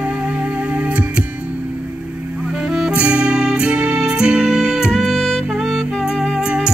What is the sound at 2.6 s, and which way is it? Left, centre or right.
Music, centre.